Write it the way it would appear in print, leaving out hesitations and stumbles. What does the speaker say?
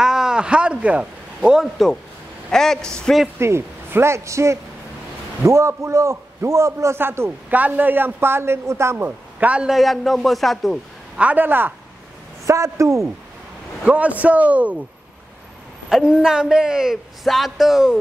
Harga untuk X50 flagship 2021, color yang paling utama, color yang nombor 1 adalah 106 babe. 1.